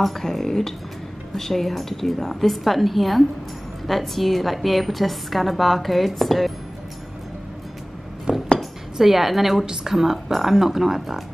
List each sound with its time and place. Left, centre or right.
0.2 s a woman's voice: centre
8.3 s dishes: right
8.9 s a woman's voice: centre